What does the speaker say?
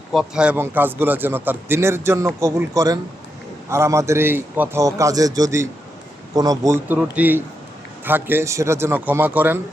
কথা এবং কাজগুলো যেন তার দিনের জন্য কবুল করেন। আর আমাদের এই কথা ও কাজে যদি কোনো ভুল ত্রুটি থাকে সেটা যেন ক্ষমা করেন।